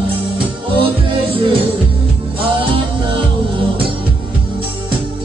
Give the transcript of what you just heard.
O.